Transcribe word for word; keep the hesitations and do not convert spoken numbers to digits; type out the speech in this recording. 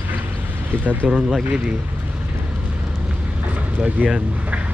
Kita turun lagi di bagian.